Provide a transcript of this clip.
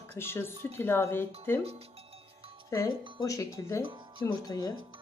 Kaşığı süt ilave ettim ve o şekilde yumurtayı.